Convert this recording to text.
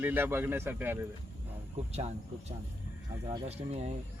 लीला बघण्यासाठी आलेलो आहे. खूप छान, खूप छान. आज राधाष्टमी आहे.